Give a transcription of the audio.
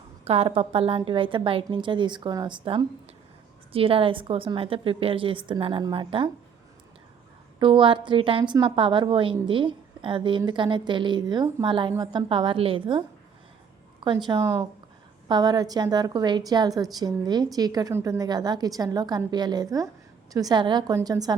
కారపప్పు లాంటివి అయితే బయట నుంచే తీసుకొని వస్తాం. జీరా రైస్ కోసం అయితే ప్రిపేర్ చేస్తున్నాను అనమాట. 2 or 3 times మా పవర్ పోయింది, అది ఎందుకనే తెలియదు. మా లైన్ మొత్తం పవర్ లేదు. కొంచెం పవర్ వచ్చేంత వరకు వెయిట్ చేయాల్సి వచ్చింది. చీకటి ఉంటుంది కదా కిచెన్లో, కనిపించలేదు. చూసారుగా కొంచెం.